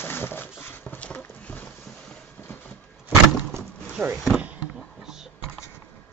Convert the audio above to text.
From the box. Sorry. That was.